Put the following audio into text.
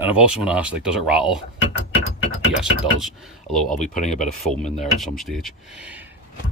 And I've also been asked, like, does it rattle? Yes, it does. Although I'll be putting a bit of foam in there at some stage.